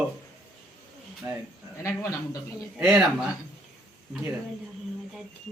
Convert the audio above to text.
எனக்கு வேணாம் முட்டை பொரியல். ஏனம்மா இங்கே.